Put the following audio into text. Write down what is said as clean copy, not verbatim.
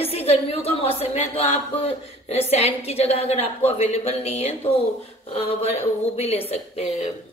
जैसे गर्मियों का मौसम है तो आप सैंड की जगह अगर आपको अवेलेबल नहीं है तो वो भी ले सकते हैं।